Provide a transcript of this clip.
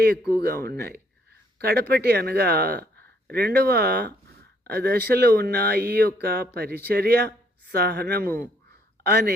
ఎక్కువగా ఉన్నాయి. కడపటి అనగా రెండవ దశలో ఉన్న ఈ యొక్క పరిచర్య, సహనము అనే.